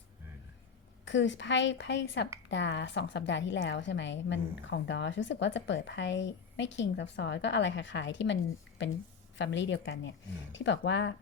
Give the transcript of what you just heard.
คือไพ่สัปดาห์2สัปดาห์ที่แล้วใช่ไหม มันของดอชรู้สึกว่าจะเปิดไพ่ไม่ King of Swords ก็อะไรคล้ายๆ ที่มันเป็น Family เดียวกันเนี่ย ที่บอกว่า